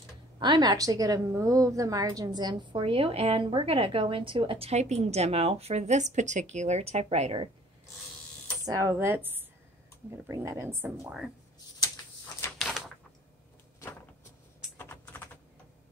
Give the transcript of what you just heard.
I'm actually going to move the margins in for you, and we're going to go into a typing demo for this particular typewriter. So I'm going to bring that in some more.